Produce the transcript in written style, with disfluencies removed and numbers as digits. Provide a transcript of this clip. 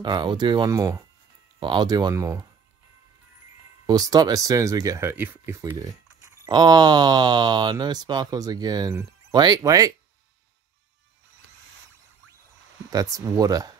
All right, we'll do one more. Well, I'll do one more. We'll stop as soon as we get hurt, if we do. Oh, no sparkles again. Wait, wait. That's water.